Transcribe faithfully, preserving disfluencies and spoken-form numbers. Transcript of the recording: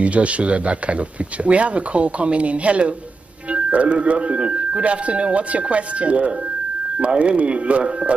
You just show that that kind of picture. We have a call coming in. Hello. Hello, good afternoon. Good afternoon. What's your question? Yeah, my name is uh,